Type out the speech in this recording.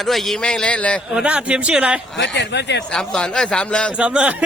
ด้วยยิงแม่งเละเลย หัวหน้าทีมชื่ออะไร เบอร์ 7 เบอร์ 7 สามสอนเอ้ยสามเริง สำเลย